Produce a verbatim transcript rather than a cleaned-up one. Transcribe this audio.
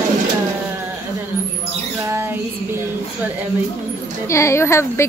Like, uh, I don't know, rice, beans, whatever. You can put them. Yeah, you have big.